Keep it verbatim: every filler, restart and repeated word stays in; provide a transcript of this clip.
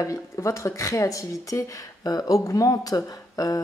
Votre créativité euh, augmente. Euh,